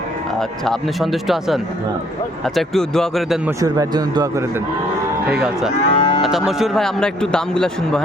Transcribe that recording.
আচ্ছা, আপনি সন্তুষ্ট আছেন? হ্যাঁ। আচ্ছা, একটু দোয়া করে দেন মশিউর ভাইয়ের জন্য, দোয়া করে দেন। ঠিক আছে। আচ্ছা মশিউর ভাই, আমরা একটু দামগুলো শুনবো।